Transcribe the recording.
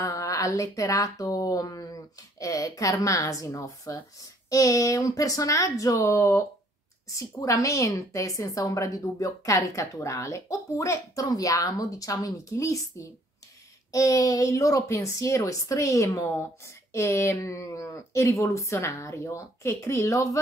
Al letterato Karmazinov. È un personaggio sicuramente, senza ombra di dubbio, caricaturale. Oppure troviamo, diciamo, i nichilisti e il loro pensiero estremo e rivoluzionario che Krylov